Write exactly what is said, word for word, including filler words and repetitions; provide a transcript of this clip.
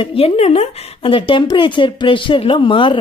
என்னன்னா அந்த டெம்பரேச்சர் ப்ரெஷர்லாம் மாறுற.